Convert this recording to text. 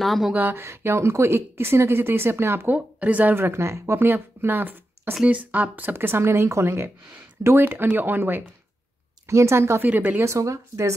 नाम होगा या उनको एक किसी ना किसी तरीके से अपने आप को रिजर्व रखना है, वो अपना असली आप सबके सामने नहीं खोलेंगे। Do it on your own way. ये इंसान काफ़ी रिबेलियस होगा। There is